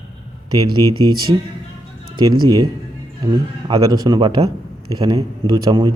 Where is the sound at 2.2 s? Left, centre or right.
Centre.